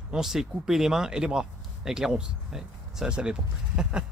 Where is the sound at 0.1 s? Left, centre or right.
Centre.